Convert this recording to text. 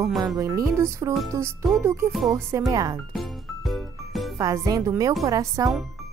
Transformando em lindos frutos tudo o que for semeado, fazendo meu coração.